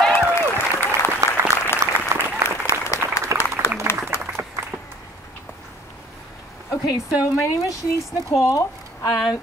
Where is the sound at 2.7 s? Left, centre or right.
Left.